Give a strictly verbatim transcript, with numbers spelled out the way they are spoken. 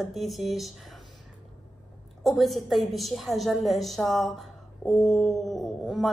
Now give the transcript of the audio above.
تغديتيش وبغيتي طيبي شي حاجة للعشاء وما.